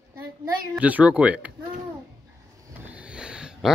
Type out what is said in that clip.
No, you're not. Just real quick. No. All